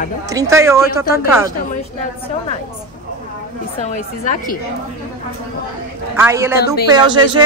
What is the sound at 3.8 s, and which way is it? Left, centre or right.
Speech, left.